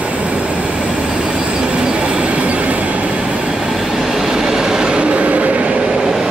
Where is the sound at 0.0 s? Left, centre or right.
Right.